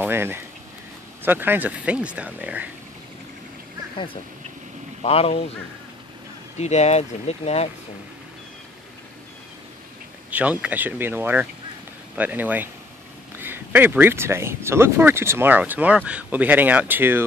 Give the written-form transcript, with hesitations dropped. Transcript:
In. There's all kinds of things down there. All kinds of bottles and doodads and knickknacks and junk. I shouldn't be in the water. But anyway, very brief today. So look forward to tomorrow. Tomorrow we'll be heading out to